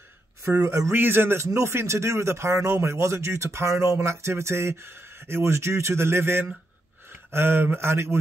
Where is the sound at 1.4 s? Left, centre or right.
Right.